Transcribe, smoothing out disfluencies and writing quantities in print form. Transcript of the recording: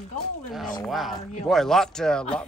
Gold in Oh, wow. Boy, a lot.